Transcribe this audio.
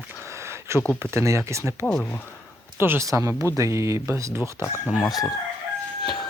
Якщо купите неякісне паливо, то же саме буде і без двохтактного масла.